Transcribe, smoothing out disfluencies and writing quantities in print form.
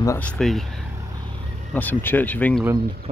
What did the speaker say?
And that's some Church of England.